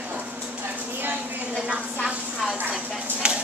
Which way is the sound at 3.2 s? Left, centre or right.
Right.